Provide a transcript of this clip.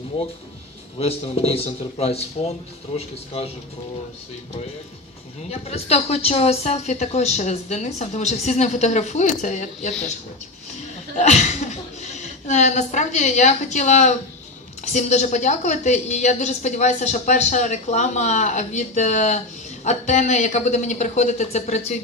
Думок Western Gneiss Enterprise Fund трошки скаже про свій проєкт. Я просто хочу селфі також з Денисом, тому що всі з ним фотографуються, я теж хочу. Насправді я хотіла всім дуже подякувати, і я дуже сподіваюся, що перша реклама від Атени, яка буде мені приходити, це «Працюй.